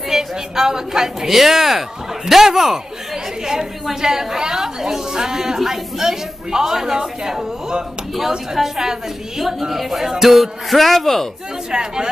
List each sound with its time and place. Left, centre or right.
0.1 s a woman's voice: centre
11.7 s speech: right